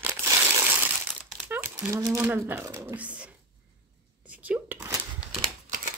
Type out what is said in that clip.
Oh, another one of those. It's cute.